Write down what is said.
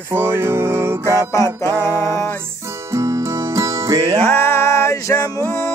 Foi o capataz. Viajamos.